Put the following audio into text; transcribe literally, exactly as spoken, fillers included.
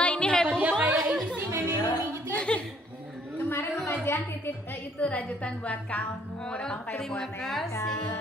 Ini heboh dia kayak ini sih, meme-meme gitu ya. Kemarin Mama Jihan titip eh, itu rajutan buat kamu, udah kamu kayak Terima boneka. Kasih.